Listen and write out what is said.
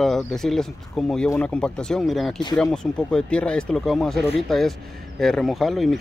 Decirles cómo llevo una compactación. Miren, aquí tiramos un poco de tierra. Esto lo que vamos a hacer ahorita es remojarlo y